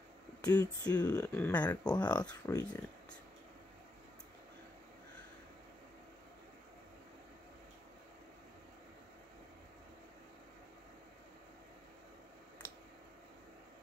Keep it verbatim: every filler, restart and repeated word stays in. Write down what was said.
due to medical health reasons.